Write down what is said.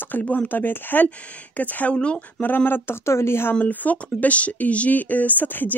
تقلبوها بطبيعة الحال، كتحاولوا مرة مرة تضغطوا عليها من الفوق باش يجي السطح.